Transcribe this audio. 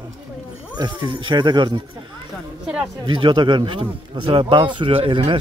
Eski şeyde gördüm. Videoda görmüştüm. Mesela bal sürüyor eline.